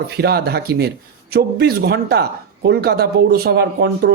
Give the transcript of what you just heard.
ফিরহাদ হাকিমের। 24 ঘন্টা কলকাতা পৌরসভার কন্ট্রোল।